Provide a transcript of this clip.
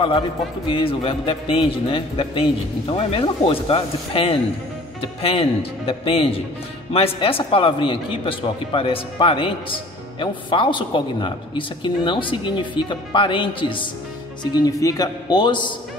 Palavra em português, o verbo depende, né? Depende. Então é a mesma coisa, tá? Depend, depend, depende. Mas essa palavrinha aqui, pessoal, que parece parentes, é um falso cognato. Isso aqui não significa parentes, significa os.